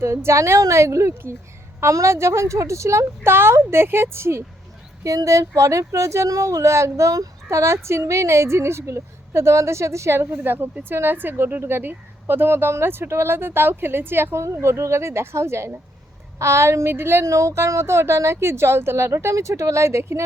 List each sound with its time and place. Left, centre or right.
0.0 s speech: right
5.0 s speech: right
17.2 s speech: right